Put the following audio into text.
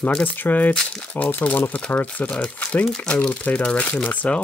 Magistrate, also one of the cards that I think I will play directly myself.